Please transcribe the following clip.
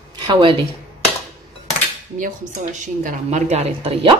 حوالي 125 غرام مارغرين طرية.